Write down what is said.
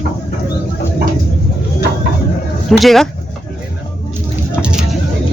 तुझे का?